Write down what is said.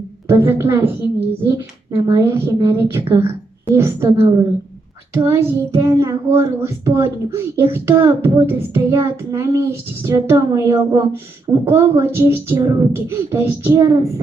Бо заклав він її на морях і на річках, і встановив. Хто зійде на гору Господню, і хто буде стояти на місці святому Його, у кого чисті руки та щире